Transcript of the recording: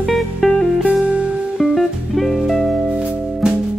(no speech)